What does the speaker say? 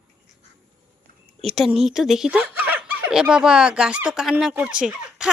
এটা নিই তো, দেখি তো। এ বাবা, গাছ তো কান্না করছে।